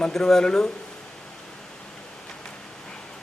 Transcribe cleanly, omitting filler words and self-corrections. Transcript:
మంత్రివర్యులు.